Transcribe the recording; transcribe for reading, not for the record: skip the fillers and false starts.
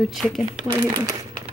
Chicken flavor.